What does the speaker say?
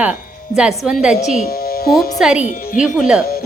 जास्वंदाची खूप सारी ही फुलं.